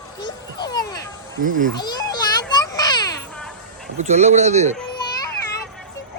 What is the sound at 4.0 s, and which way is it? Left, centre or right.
Speech, centre.